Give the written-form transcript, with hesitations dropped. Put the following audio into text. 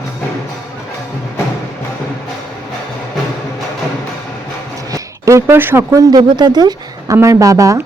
এরপর সকল দেবতাদের আমার বাবা